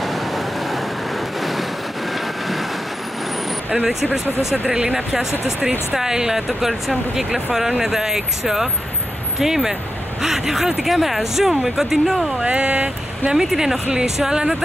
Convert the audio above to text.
Εν τω μεταξύ προσπαθώ σαν τρελή να πιάσω το street style των κοριτσιών που κυκλοφορούν εδώ έξω. Και είμαι, να βγάλω την κάμερα, zoom, κοντινό, να μην την ενοχλήσω, αλλά να